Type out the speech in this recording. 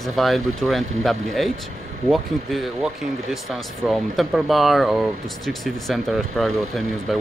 Is available to rent in Dublin 8. Walking distance from Temple Bar or to strict city center is probably 10 minutes by